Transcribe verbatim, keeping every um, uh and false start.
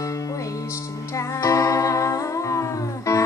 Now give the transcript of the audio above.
Wasting time.